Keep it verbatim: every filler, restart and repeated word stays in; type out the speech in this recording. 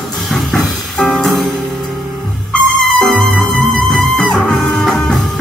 (no speech)